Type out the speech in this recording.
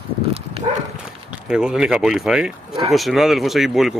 Εγώ δεν είχα πολύ φαΐ. Ευτυχώς ο συνάδελφος έχει μπόλικο.